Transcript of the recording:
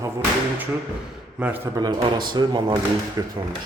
Vurğulayım ki, mərtəbələr arası monolit betondur.